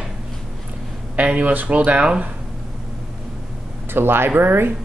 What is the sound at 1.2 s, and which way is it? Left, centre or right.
Speech, right.